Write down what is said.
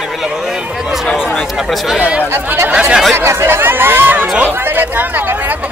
Nivel, la verdad es lo que más aprecio de él. Gracias. ¿Te gustaría tener una carrera como